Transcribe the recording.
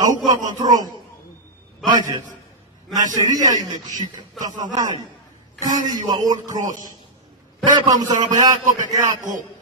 Haukuwa control budget na sheria imekushika, tafadhali carry your own cross, beba msalaba yako peke yako.